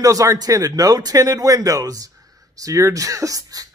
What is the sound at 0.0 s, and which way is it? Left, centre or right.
A man's voice, right.